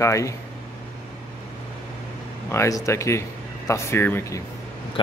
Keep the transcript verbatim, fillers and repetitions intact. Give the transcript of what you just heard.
Cair. Mas até que tá firme aqui.